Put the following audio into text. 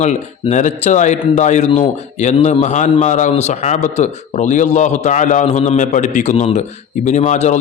നരച്ചതായിട്ടുണ്ടായിരുന്നു എന്ന് മഹാന്മാരാകുന്ന സഹാബത്ത് റളിയല്ലാഹു തആല അൻഹു നമ്മെ പഠിപ്പിക്കുന്നുണ്ട്. ഇബ്നു മാജ.